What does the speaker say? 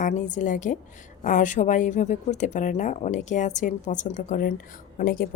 Uneasy লাগে। আর সবাই এভাবে করতে পারে না, অনেকে আছেন পছন্দ করেন, অনেকে।